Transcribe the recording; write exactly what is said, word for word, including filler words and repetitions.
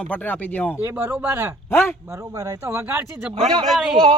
પટરે આપી દે. એ બરોબર હે. હે? બરોબર હે, તો વગાડ છે જબ્બર વગાડે. જુઓ.